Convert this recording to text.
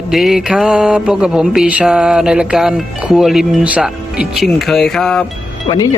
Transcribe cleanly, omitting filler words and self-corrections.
ดีครับพบกับผมปีชาในรายการครัวริมสระอีกเช่นเคยครับ วันนี้จะ